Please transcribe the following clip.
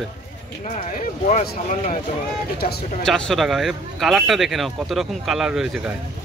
না, বয়স সামান্য হয়তো, 400 টাকা। 400 টাকা। এর কালারটা দেখে নাও, কত রকম কালার রয়েছে গায়ে।